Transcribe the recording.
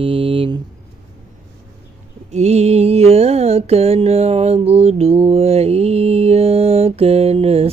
إياك نعبد وإياك.